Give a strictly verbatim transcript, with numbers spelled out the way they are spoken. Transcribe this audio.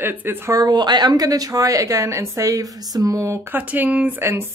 It's, it's horrible. I am gonna try again and save some more cuttings and